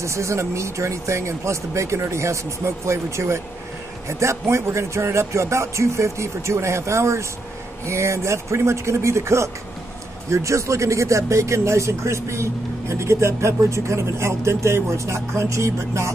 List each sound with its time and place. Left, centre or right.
0.0 s speech: right
10.3 s speech: right